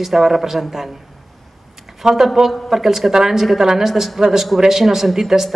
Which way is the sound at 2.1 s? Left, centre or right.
Centre.